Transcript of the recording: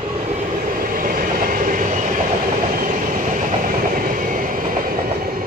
(no speech)